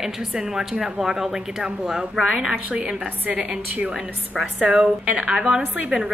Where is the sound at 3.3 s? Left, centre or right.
Right.